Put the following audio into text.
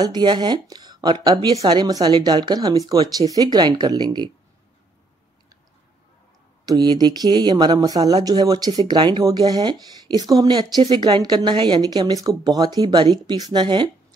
दिया है और अब ये सारे मसाले डालकर हम इसको अच्छे से ग्राइंड कर लेंगे। तो ये देखिए, ये हमारा मसाला जो है वो अच्छे से ग्राइंड हो गया है। इसको हमने अच्छे से ग्राइंड करना है, यानी कि हमने इसको बहुत ही बारीक पीसना है।